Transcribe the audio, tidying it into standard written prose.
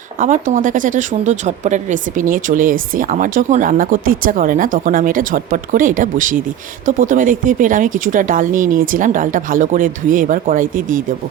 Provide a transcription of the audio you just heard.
আবার তোমাদের কাছে একটা সুন্দর ঝটপট একটা রেসিপি নিয়ে চলে এসেছি। আমার যখন রান্না করতে ইচ্ছা করে না তখন আমি এটা ঝটপট করে এটা বসিয়ে দিই। তো প্রথমে দেখতেই পেরে আমি কিছুটা ডাল নিয়ে নিয়েছিলাম। ডালটা ভালো করে ধুয়ে এবার কড়াইতে দিয়ে দেবো।